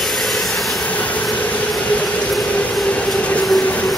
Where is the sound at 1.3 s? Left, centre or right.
Left.